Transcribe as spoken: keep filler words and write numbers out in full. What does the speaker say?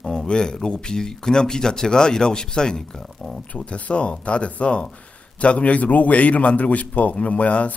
어, 왜? 로그 B, 그냥 B 자체가 일하고 십 사이니까. 어, 저 됐어. 다 됐어. 자, 그럼 여기서 로그 A를 만들고 싶어. 그러면 뭐야?